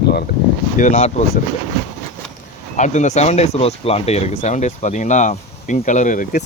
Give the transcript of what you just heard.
வருது. இது not rose இருக்குது. அடுத்து இந்த 7 days rose plant இருக்குது. 7 டேஸ் பார்த்தீங்கன்னா பிங்க் கலர் இருக்குது.